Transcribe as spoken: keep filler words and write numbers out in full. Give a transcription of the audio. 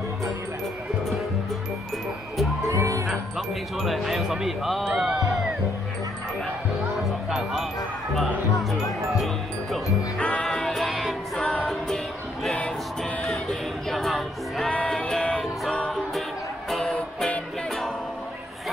อ่ะร้องเพลงโชว์เลย I am zombie อ๋อ เอาละสองข้างอ๋อ One two three go. I am zombie, let me in your house. I am zombie, open the door.